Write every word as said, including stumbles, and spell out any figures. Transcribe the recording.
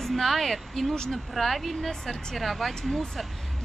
Знает, и нужно правильно сортировать мусор.